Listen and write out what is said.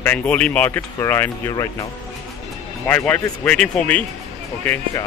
Bengali market where I am here right now. My wife is waiting for me. Okay.